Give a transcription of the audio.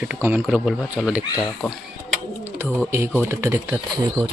একটু কমেন্ট করে বলবা। চলো দেখতে থাকো। তো এই কবুতরটা দেখতে পাচ্ছি, এই কবুতর।